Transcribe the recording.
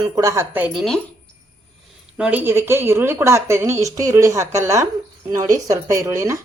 ಕೂಡ ಹಾಕ್ತಾ ಇದ್ದೀನಿ. ನೋಡಿ, ಇದಕ್ಕೆ ಈರುಳ್ಳಿ ಕೂಡ ಹಾಕ್ತಾ ಇದ್ದೀನಿ. ಇಷ್ಟು ಈರುಳ್ಳಿ ಹಾಕಲ್ಲ ನೋಡಿ, ಸ್ವಲ್ಪ ಈರುಳ್ಳಿನ.